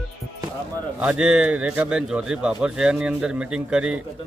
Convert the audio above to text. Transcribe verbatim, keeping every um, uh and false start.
આજે રેખાબેન ચૌધરી ભાભર શહેરની અંદર મિટિંગ કરી.